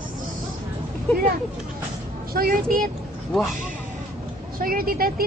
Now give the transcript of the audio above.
Yura, show your teeth. Wow. Show your teeth.